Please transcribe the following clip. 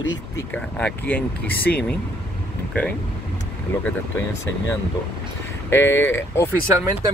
Turística aquí en Kissimmee, ¿ok? Es lo que te estoy enseñando. Oficialmente.